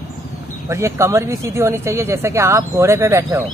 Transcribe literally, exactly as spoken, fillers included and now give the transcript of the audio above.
और ये कमर भी सीधी होनी चाहिए, जैसे कि आप घोड़े पे बैठे हो।